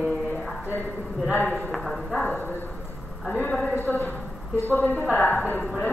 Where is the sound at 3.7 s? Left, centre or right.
Left.